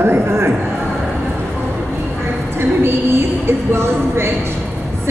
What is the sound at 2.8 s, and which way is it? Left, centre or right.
A woman's voice, right.